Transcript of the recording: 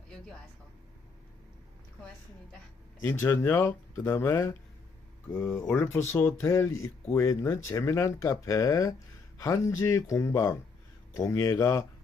여기 와서. 고맙습니다. 인천역 그다음에 그 올림푸스 호텔 입구에 있는 재미난 카페 한지 공방 공예가.